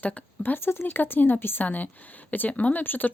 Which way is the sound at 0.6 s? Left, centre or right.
Left.